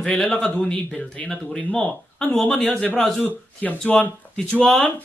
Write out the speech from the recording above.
Ve leh la ka duh ni bel theihna turin maw? A nuam a ni algebra chu thiam chuan. Tichuan.